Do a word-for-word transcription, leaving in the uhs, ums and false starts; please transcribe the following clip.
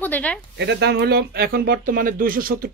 কত এটার? এটার দাম হলো এখন বর্তমানে দুইশো সত্তর।